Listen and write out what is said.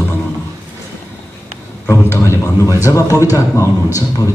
बनाउनु। प्रभु तपाईँले भन्नुभयो, जब पवित्र आत्मा आउनुहुन्छ, पवित्र।